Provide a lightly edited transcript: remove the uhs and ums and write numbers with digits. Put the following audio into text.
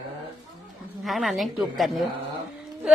ทางนั้นยังจูบกันอยู่